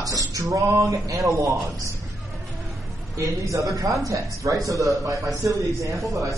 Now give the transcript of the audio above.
Strong analogs in these other contexts, right? So my silly example that I